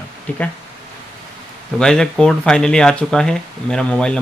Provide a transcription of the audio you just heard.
ठीक है। तो गाइस एक कोड फाइनली आ चुका है मेरा मोबाइल।